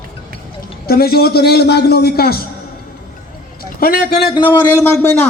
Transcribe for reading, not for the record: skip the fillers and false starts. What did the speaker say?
તમે જુઓ તો રેલ માર્ગનો વિકાસ, અનેક અનેક નવા રેલ માર્ગ બન્યા.